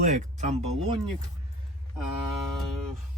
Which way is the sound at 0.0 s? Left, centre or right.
Right.